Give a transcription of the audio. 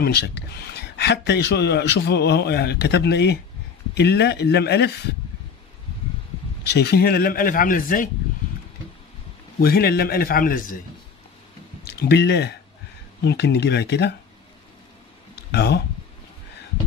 من شكل. حتى شوفوا كتبنا إيه، الا اللام الف، شايفين هنا اللام الف عامله إزاي وهنا اللام الف عامله إزاي. بالله ممكن نجيبها كده اهو.